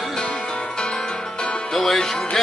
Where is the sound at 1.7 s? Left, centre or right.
Centre.